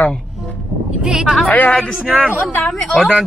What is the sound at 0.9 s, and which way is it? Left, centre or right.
Speech, centre.